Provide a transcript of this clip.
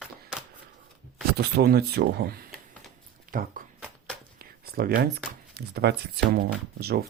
Стосовно цього. Так, Слов'янськ з 27 жовтня.